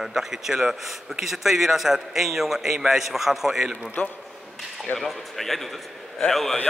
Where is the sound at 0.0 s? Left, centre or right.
Centre.